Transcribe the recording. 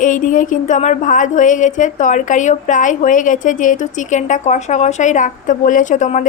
এইদিকে কিন্তু আমার ভাত হয়ে গেছে, তরকারিও প্রায় হয়ে গেছে। যেহেতু চিকেনটা কষা কষাই রাখতে বলেছে তোমাদের।